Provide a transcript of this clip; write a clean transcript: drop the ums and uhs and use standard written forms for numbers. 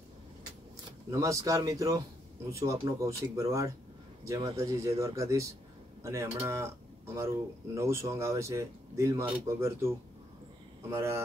નમસ્કાર મિત્રો, હું છું આપનો કૌશિક ભરવાડ. જય માતાજી, જય દ્વારકાધીશ. અને હમણાં અમારું નવું સોંગ આવે છે, દિલ મારું કગરતું. અમારા.